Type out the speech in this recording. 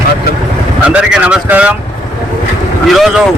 అందరికీ నమస్కారం. ఈరోజు